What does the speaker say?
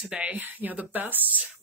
Today, the best